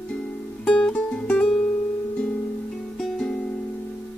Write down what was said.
(no speech)